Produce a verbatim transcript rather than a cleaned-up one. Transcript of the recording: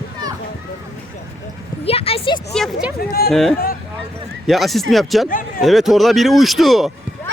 Ya asist yapacağım ya. He. Ya asist mi yapacaksın? Evet, orada biri uçtu.